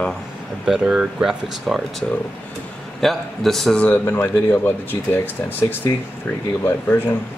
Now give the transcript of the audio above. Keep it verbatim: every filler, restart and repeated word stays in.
A better graphics card. So yeah, this has uh, been my video about the G T X ten sixty three gigabyte version.